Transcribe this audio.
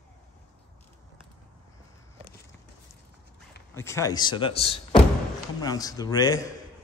Okay, so that's come round to the rear.